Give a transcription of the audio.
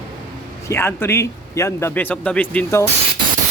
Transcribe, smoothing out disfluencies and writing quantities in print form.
Si Anthony, yan, the best of the best din to.